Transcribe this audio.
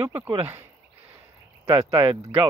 Upe, kura tā ir.